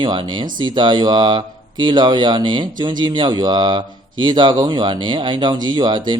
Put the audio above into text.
ရွာနှင့် စီတာရွာ၊ ကေလောင်ရွာနှင့် ကျွန်းကြီးမြောက်ရွာ၊ ရေသာကုန်းရွာနှင့် အိုင်တောင်ကြီးရွာအသင်း။